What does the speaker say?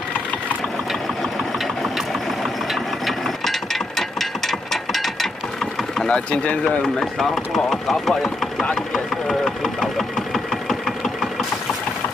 看来今天这没啥货，啥货拿鱼也是挺少的。